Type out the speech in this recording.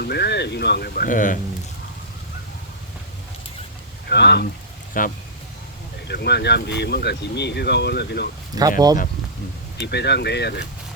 แม่พี่น้องไอ้บัด เออ เอา ครับ ถึงมายามดีมันก็สิมีคือเก่าแล้วพี่น้อง ครับผม สิไปทางใดอ่ะเนี่ย